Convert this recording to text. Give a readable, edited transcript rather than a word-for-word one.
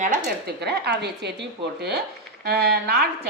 மிளகு எடுத்துக்கிறேன். அதை சேர்த்தி போட்டு நாட்டு.